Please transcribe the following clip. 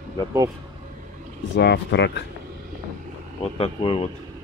Готов завтрак. Вот такой вот.